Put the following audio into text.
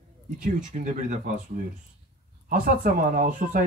2-3 günde bir defa suluyoruz. Hasat zamanı Ağustos ayı.